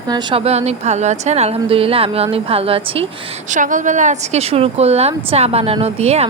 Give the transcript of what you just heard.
আপনারা সবাই অনেক ভালো আছেন। আলহামদুলিল্লাহ আমি অনেক ভালো আছি। সকালবেলা আজকে শুরু করলাম চা বানানো দিয়ে।